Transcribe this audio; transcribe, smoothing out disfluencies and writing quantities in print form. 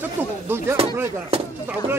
ちょっとどいて、危ないから。ちょっと危ない。